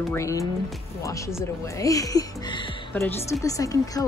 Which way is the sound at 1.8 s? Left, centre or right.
Centre.